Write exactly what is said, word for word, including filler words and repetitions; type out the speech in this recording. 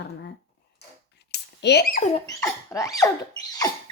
Я граю.